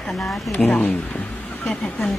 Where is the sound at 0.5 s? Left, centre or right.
Left.